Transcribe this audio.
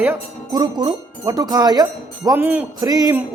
కురు కురు వటుకాయ వం హ్రీం.